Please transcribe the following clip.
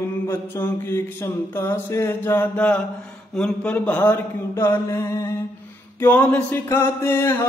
उन बच्चों की क्षमता से ज्यादा उन पर भार क्यों डालें? क्यों न सिखाते?